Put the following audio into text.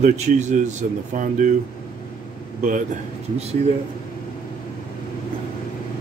Other cheeses and the fondue, but can you see that?